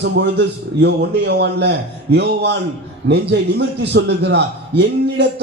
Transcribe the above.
பொழுது 1 யோவான்ல யோவான் நெஞ்சை நிமிர்த்தி சொல்லுகிறார், என்னிடத்தில்.